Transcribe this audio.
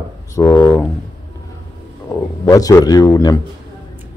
So what's your real name?